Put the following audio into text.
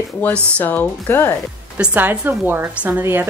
It was so good. Besides the wharf, some of the other